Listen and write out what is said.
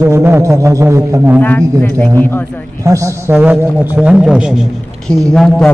تقاضای پناهندگی گرفتند، پس باید مطمئن باشیم که اینان در.